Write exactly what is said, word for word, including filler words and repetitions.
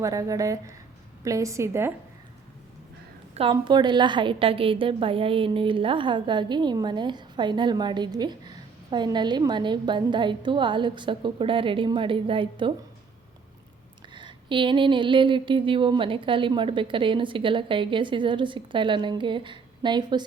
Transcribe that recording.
ಹೊರಗಡೆ ಪ್ಲೇಸ್ ಇದೆ. ಕಾಂಪೌಂಡ್ ಎಲ್ಲ ಹೈಟಾಗೇ ಇದೆ, ಭಯ ಏನೂ ಇಲ್ಲ. ಹಾಗಾಗಿ ಈ ಮನೆ ಫೈನಲ್ ಮಾಡಿದ್ವಿ. ಫೈನಲಿ ಮನೆಗೆ ಬಂದಾಯಿತು. ಹಾಲುಕ್ಸೋಕ್ಕೂ ಕೂಡ ರೆಡಿ ಮಾಡಿದ್ದಾಯಿತು. ಏನೇನು ಎಲ್ಲೆಲ್ಲಿ ಇಟ್ಟಿದ್ದೀವೋ ಮನೆ ಖಾಲಿ ಮಾಡ್ಬೇಕಾದ್ರೆ ಏನೂ ಸಿಗಲ್ಲ ಕೈಗೆ. ಸಿಸರು ಸಿಗ್ತಾಯಿಲ್ಲ ನನಗೆ, ನೈಫು.